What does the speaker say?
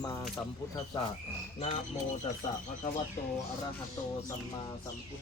Sammāsambuddhassa. Namo tassa bhagavato arahato sammāsambuddhassa.